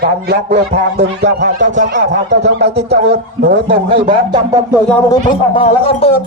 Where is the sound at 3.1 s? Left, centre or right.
Right.